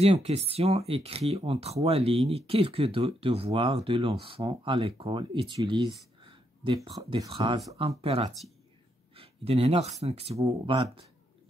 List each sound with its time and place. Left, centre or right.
0.0 s speech: right
6.2 s a sound: centre
7.0 s speech: centre